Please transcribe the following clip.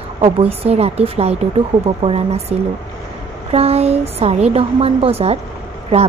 অৱশ্যে ৰাতি ফ্লাইটতো শুব পৰা নাছিলোঁ। প্ৰায় 10:30মান বজাত।